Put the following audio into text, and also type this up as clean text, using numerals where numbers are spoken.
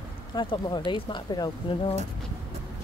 I thought more of these might have been open and all.